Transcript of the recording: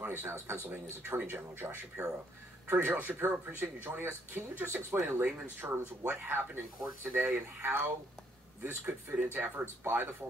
Joining us now is Pennsylvania's Attorney General Josh Shapiro. Attorney General Shapiro, appreciate you joining us. Can you just explain in layman's terms what happened in court today and how this could fit into efforts by the former